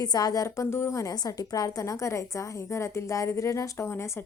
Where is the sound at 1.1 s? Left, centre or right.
Left.